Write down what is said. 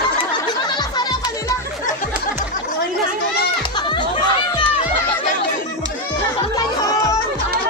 Di ba na lang sana yung kanila?